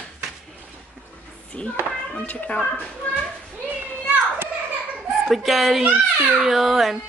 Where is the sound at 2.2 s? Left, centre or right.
Left.